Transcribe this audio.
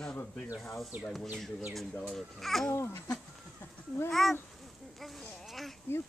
Have a bigger house so I wouldn't be living in Delaware County. Oh, well, you.